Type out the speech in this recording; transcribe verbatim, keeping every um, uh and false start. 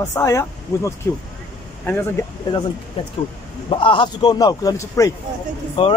Messiah was not killed, and it doesn't get, it doesn't get killed. But I have to go now because I need to pray. All right.